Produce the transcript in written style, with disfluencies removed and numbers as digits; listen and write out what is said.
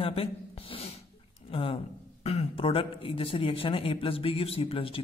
यहाँ पे प्रोडक्ट जैसे रिएक्शन है A plus B give C plus D।